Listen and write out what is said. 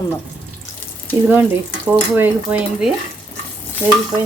ఇదిగోండి పోపు వేగిపోయింది. వేగిపోయిన.